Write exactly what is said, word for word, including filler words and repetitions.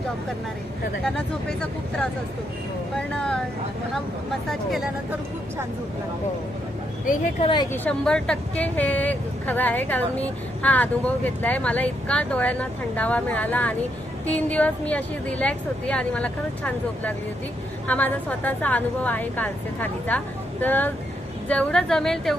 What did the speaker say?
Job करणारे खरंय. त्यांना झोपेचा खूप त्रास असतो, पण अ, हा मसाज केल्यानंतर खूप छान झोप लागते. हो, हे हे खरं आहे की शंभर टक्के हे खरं आहे, कारण मी हा अनुभव घेतला आहे. मला इतका डोळ्यांना थंडावा मिळाला आणि तीन दिवस मी अशी रिलॅक्स होती आणि मला खरंच छान झोप लागली होती. हा माझा स्वतःचा अनुभव आहे कांस्य थालीचा. तर जेवढं जमेल तेवढं.